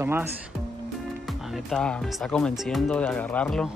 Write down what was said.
Más. La neta me está convenciendo de agarrarlo.